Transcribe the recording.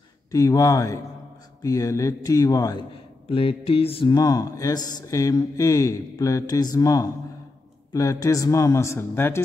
T-Y, P-L-A-T-Y, platysma, S-M-A, platysma, platysma muscle. That is